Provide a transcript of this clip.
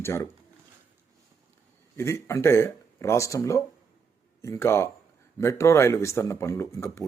ఇది అంటే రాష్ట్రంలో ఇంకా మెట్రో రైలు విస్తరణ పనులు ఇంకా.